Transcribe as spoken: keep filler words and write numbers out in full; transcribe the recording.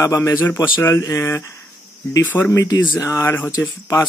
বা major postural ডিফর্মিটিস আর হচ্ছে পাঁচ।